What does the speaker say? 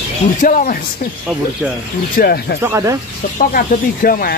Burja lah, Mas. Oh, burja. Burja. Stok ada? Stok ada 3, Mas.